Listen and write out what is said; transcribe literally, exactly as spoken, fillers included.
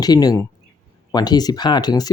ที่ หนึ่ง วันที่ สิบห้าถึง